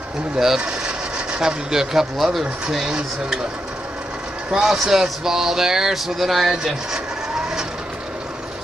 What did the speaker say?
Ended up having to do a couple other things in the process of all there, so then I had to